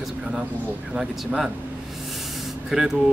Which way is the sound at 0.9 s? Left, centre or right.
Centre.